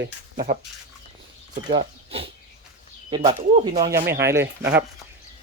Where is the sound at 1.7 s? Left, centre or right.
Centre.